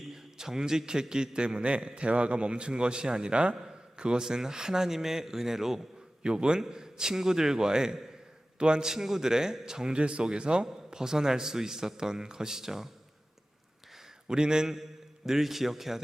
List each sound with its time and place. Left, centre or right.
0.1 s a man's voice: centre
3.9 s a sound: right
4.2 s a man's voice: centre
6.2 s a man's voice: right
9.9 s a man's voice: right; by 12.9 s centre
14.3 s a man's voice: centre